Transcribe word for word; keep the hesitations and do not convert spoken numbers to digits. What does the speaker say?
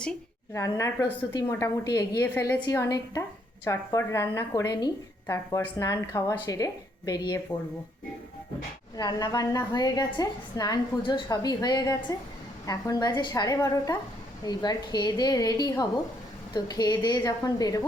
রান্নার প্রস্তুতি মোটামুটি এগিয়ে ফেলেছি অনেকটা। চটপট রান্না করে নিই, তারপর স্নান খাওয়া সেরে বেরিয়ে পড়ব। রান্না বান্না হয়ে গেছে, স্নান পুজো সবই হয়ে গেছে। এখন বাজে সাড়ে বারোটা। এইবার খেয়ে দিয়ে রেডি হব। তো খেয়ে দিয়ে যখন বেরোবো।